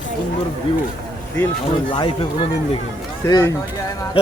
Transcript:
সুন্দর ভিউ দিল লাইফে কোনোদিন দেখিনি। সেই।